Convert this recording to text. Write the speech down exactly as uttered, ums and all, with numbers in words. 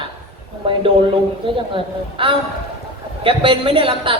ทำไมโดนลุมก็อย่างนั้นน่ะ เอ้า แกเป็นไหมเนี่ยลำตัด